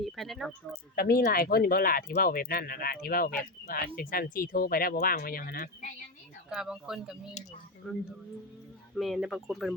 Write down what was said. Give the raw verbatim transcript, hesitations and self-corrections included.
ไผแหล้วเนาะ ก็มีหลายคนอยู่บ่ล่ะที่เว้าแบบนั้นน่ะล่ะที่เว้าแบบว่าจังซั่นซี้โทรไปแล้วบ่ว่างว่าหยังหั้นนะ ก็บางคนก็มีอยู่ อืมแม่นแต่บางคนเพิ่น